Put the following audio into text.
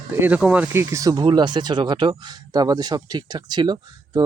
তো এরকম আর কি কিছু ভুল আছে ছোটোখাটো, তা বাদে সব ঠিকঠাক ছিল। তো।